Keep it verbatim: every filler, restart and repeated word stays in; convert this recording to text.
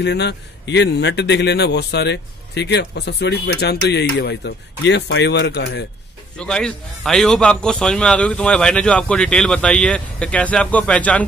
लेना, ये नट देख लेना बहुत सारे, ठीक है। और सबसे बड़ी पहचान तो यही है भाई साहब, ये फाइबर का है। तो guys I hope आपको समझ में आ गई कि तुम्हारे भाई ने जो आपको डिटेल बताई है कि कैसे आपको पहचान।